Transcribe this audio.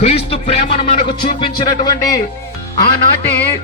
క్రీస్తు ప్రేమను మనకు చూపించినటువంటి ఆనాటి